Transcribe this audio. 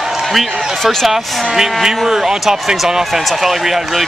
First half, we were on top of things on offense. I felt like we had really